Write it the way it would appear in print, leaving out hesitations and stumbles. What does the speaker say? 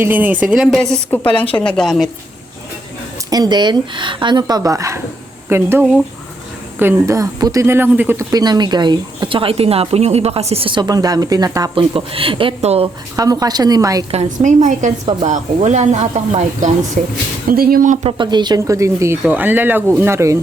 Lilinisin. Ilang beses ko pa lang siya nagamit. And then, ano pa ba? Ganda oh. Ganda. Puti na lang hindi ko to pinamigay. At saka itinapon. Yung iba kasi sa sobrang dami, tinatapon ko. Ito, kamukha siya ni Micans. May Micans pa ba ako? Wala na atang Micans eh. And then yung mga propagation ko din dito, ang lalago na rin.